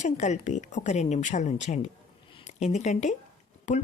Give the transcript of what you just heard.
కలిపి ఒక 2 నిమిషాలు ఉంచండి. ఎందుకంటే పులుపు.